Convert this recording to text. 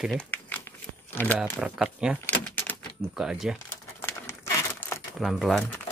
Gini, ada perekatnya, buka aja pelan-pelan.